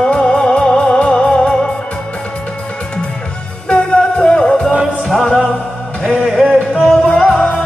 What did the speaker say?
내가 더 널 사랑했나봐.